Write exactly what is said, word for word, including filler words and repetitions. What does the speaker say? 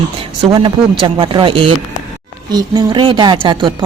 สุวรรณภูมิจังหวัดร้อยเอ็ด อีกหนึ่งเรดาร์จะตรวจพ